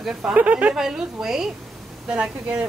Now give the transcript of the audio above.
Good faja. And if I lose weight, then I could get it.